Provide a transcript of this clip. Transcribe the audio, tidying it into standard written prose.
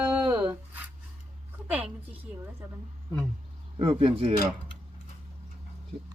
อ คือแปลงเป็นสีเขียวแล้วจ้ะบัดนี้ เออเปลี่ยนสีเหรอ